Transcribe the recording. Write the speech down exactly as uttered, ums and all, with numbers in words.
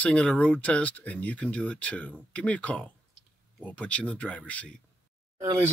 At a road test, and you can do it too. Give me a call. We'll put you in the driver's seat. Ladies.